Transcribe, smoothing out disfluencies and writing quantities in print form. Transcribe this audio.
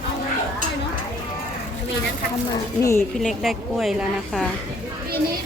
เข้ามานี่พี่เล็กได้กล้วยแล้วนะคะ ปีนี้